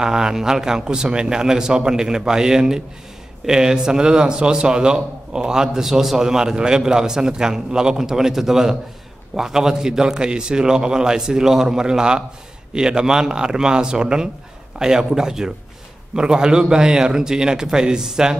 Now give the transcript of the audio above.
Aan halkan ku sameynay, annaga soo bandhignay baahiyeeni sanadadan soo socdo oo hadda soo socdo, maaragtay, laga bilaabo sanadkan 2017-da, waxqabadkii dalka iyo sidii loo qaban lahaa iyo sidii loo horumarin lahaa iyo dhammaan arrimahaas oo dhan ayaa ku dhex jiro. Marka waxaa loo baahan yahay runtii inaad ka faa'iidaysataan.